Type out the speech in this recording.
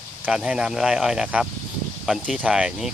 การให้น้ำไร่อ้อยนะครับ วันที่ถ่ายนี้